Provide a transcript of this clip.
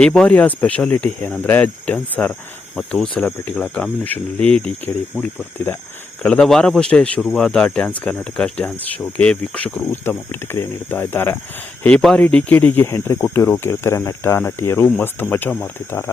ಈ ಬಾರಿಯ ಸ್ಪೆಷಾಲಿಟಿ ಏನಂದ್ರೆ, ಡ್ಯಾನ್ಸರ್ ಮತ್ತು ಸೆಲೆಬ್ರಿಟಿಗಳ ಕಾಂಬಿನೇಷನ್ನಲ್ಲಿ ಡಿಕೆಡಿ ಮೂಡಿ ಬರುತ್ತಿದೆ. ಕಳೆದ ವಾರವಷ್ಟೇ ಶುರುವಾದ ಡ್ಯಾನ್ಸ್ ಕರ್ನಾಟಕ ಡ್ಯಾನ್ಸ್ ಶೋಗೆ ವೀಕ್ಷಕರು ಉತ್ತಮ ಪ್ರತಿಕ್ರಿಯೆ ನೀಡುತ್ತಾ ಇದ್ದಾರೆ. ಈ ಬಾರಿ ಡಿಕೆಡಿಗೆ ಎಂಟ್ರಿ ಕೊಟ್ಟಿರೋ ಕಿರುತೆರೆ ನಟ ನಟಿಯರು ಮಸ್ತ್ ಮಜಾ ಮಾಡ್ತಿದ್ದಾರೆ.